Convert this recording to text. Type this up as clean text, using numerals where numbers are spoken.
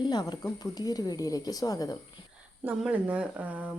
എല്ലാവർക്കും പുതിയൊരു വീഡിയോയിലേക്ക് സ്വാഗതം. നമ്മളിന്ന്